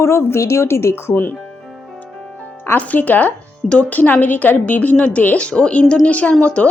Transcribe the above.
পুরো ভিডিওটি দেখুন। আফ্রিকা, দক্ষিণ আমেরিকার বিভিন্ন দেশ ও ইন্দোনেশিয়ার মতো